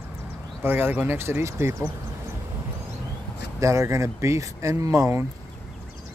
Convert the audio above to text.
But I got to go next to these people that are going to beef and moan.